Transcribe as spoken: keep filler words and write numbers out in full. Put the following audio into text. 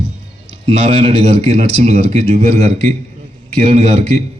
నారాయణ రెడ్డి గారికి, నరసింహ గారికి, జుబేర్ గారికి, కిరణ్ గారికి.